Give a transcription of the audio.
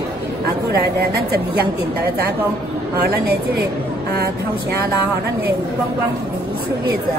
啊，过来咧，咱12乡镇，大家知影讲，啊，咱的这个头城啦吼，咱的有观光旅宿业者。